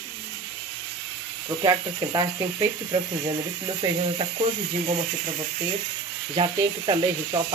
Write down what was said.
Coloquei água pra esquentar, já tem um peito de frango cozinhando ali. Meu feijão já tá cozidinho, como eu mostrei pra vocês. Já tem aqui também, gente, ó,